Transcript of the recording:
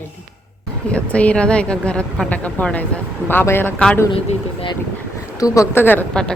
याचा इरादा आहे का घरात फटाका फोडायचा? बाबा याला काढूनच देते डायरेक्ट, तू फक्त घरात फटाका.